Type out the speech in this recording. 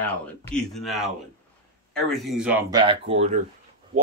Allen, Ethan Allen. Everything's on back order.